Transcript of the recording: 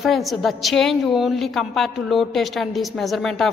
Friends, the change only compared to load test and this measurement of